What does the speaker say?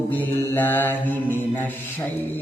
বিল্লাহি মিনাশ।